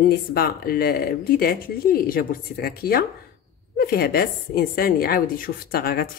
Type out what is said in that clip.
بالنسبة للوليدات اللي جابوا الاستدراكيه ما فيها باس إنسان يعاود يشوف الثغرات.